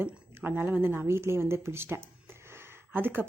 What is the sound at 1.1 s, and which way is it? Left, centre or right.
Speech, right.